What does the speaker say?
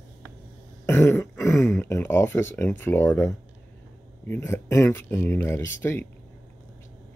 An office in Florida, in the United States.